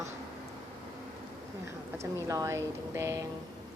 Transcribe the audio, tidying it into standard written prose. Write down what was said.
เนี่ยค่ะก็จะมีรอยแดงๆ